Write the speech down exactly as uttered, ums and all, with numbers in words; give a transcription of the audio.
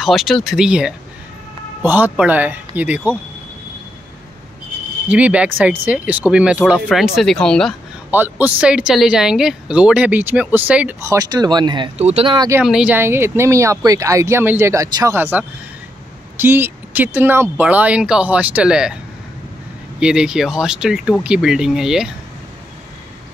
Hostel three है, बहुत बड़ा है। ये देखो, ये भी बैक साइड से, इसको भी मैं थोड़ा फ्रंट से दिखाऊंगा। और उस साइड चले जाएंगे, रोड है बीच में, उस side hostel one है, तो उतना आगे हम नहीं जाएंगे। इतने में ही आपको एक आइडिया मिल जाएगा अच्छा खासा कि कितना बड़ा इनका हॉस्टल है। ये देखिए हॉस्टल टू की बिल्डिंग है ये।